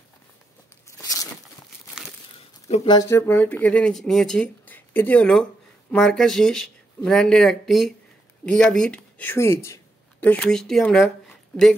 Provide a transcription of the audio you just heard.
তো প্লাস্টিকের প্রোডাক্টটি কেটে নিয়েছি। এটি হলো মার্কাসিস ব্র্যান্ডের একটি গিগাবিট সুইচ। তো সুইচটি আমরা দেখব।